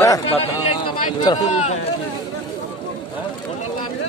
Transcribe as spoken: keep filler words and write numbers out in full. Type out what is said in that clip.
চলো।